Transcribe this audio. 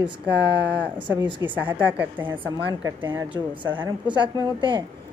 उसकी सहायता करते हैं, सम्मान करते हैं, और जो साधारण पोशाक में होते हैं।